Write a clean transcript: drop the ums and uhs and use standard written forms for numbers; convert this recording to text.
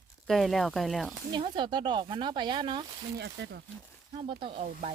ใกล้แล้วใกล้แล้ว นี่เขาเสียวตะดอกมันเนาะปะย่าเนาะ มันนี่เอาแต่ดอก เขาบ่ต้องเอาใบ